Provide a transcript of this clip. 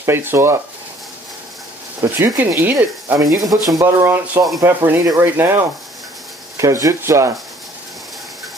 Spätzle up. But you can eat it. I mean, you can put some butter on it, salt and pepper, and eat it right now. Because it's